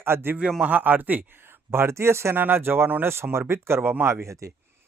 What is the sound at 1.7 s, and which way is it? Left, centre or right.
Speech, right.